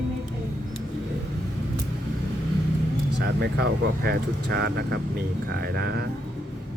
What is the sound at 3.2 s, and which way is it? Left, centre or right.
Speech, right.